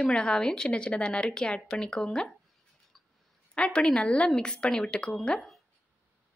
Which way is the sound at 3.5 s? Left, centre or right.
Centre.